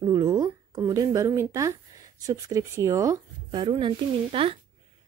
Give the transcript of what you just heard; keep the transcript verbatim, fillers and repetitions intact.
Dulu, kemudian baru minta subscriptio, baru nanti minta.